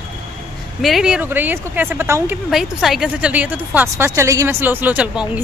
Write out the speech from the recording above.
मेरे लिए रुक रही है, इसको कैसे बताऊं कि भाई तू साइकिल से चल रही है तो तू फास्ट फास्ट चलेगी, मैं स्लो स्लो चल पाऊंगी।